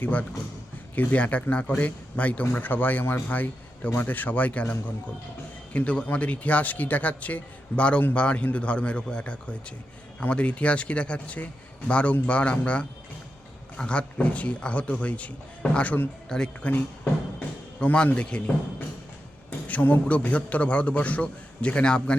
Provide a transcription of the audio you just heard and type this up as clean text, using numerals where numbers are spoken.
প্রতিবাদ করব। কেউ যদি অ্যাটাক না করে, ভাই তোমরা সবাই আমার ভাই, তোমাদের সবাইকে আলিঙ্গন করব। কিন্তু আমাদের ইতিহাস কি দেখাচ্ছে? বারংবার হিন্দু ধর্মের ওপর অ্যাটাক হয়েছে। আমাদের ইতিহাস কি দেখাচ্ছে? বারংবার আমরা আঘাত পেয়েছি, আহত হয়েছি। আসুন তার একটুখানি প্রমাণ দেখে নিই। সমগ্র বৃহত্তর ভারতবর্ষ, যেখানে আফগানিস্তান।